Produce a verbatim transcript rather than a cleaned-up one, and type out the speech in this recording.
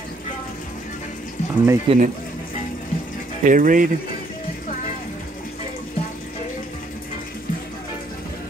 I'm making it aerate.